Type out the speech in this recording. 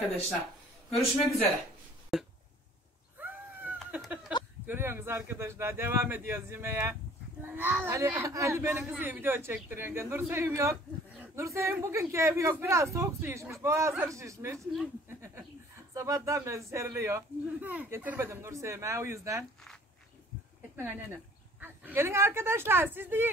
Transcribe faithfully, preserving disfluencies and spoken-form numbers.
Arkadaşlar görüşmek üzere. Görüyorsunuz arkadaşlar, devam ediyoruz yemeğe. Ali, Ali beni kızıyor video çektiriyor. Nursevim yok. Nursevim bugün keyfi yok. Biraz soğuk su içmiş. Boğazları şişmiş. Sabahtan beri seriliyor. Getirmedim Nursevim'e o yüzden. Etme annene. Gelin arkadaşlar siz de yiyin.